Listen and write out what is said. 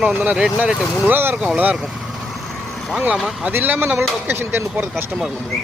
வந்தோன்னா ரேட்னா ரேட்டு 300 ரூபா தான் இருக்கும், அவ்வளோதான் இருக்கும். வாங்கலாமா? அது இல்லாமல் நம்மளோட லொக்கேஷன் தேடி போகிறது கஷ்டமாக இருக்கும் நமக்கு.